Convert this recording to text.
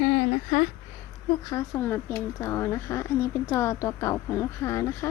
5 นะคะ ลูกค้าส่งมาเปลี่ยนจอนะคะ อันนี้เป็นจอตัวเก่าของลูกค้านะคะ